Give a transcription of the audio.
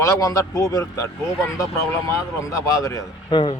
ಒಳಗೆ ಒಂದ ಟ್ಯೂಬ್ ಇರುತ್ತೆ, ಟ್ಯೂಬ್ ಒಂದ ಪ್ರಾಬ್ಲಮ್ ಆದ್ರೆ ಒಂದ ಬಾದ್ರಿ ಅದು.